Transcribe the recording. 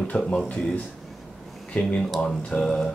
Turk Maltese came in on the